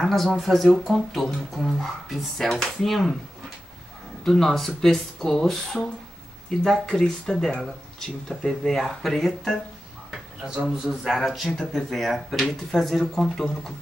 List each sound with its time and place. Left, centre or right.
0.0 s speech: centre
10.4 s speech: centre
10.9 s speech: centre